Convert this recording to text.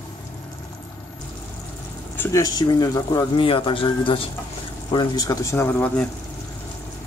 30 minut akurat mija, także jak widać polędwiczka to się nawet ładnie